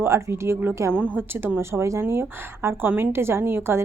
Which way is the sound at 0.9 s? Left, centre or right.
Right.